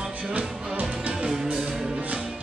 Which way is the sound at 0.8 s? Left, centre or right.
Centre.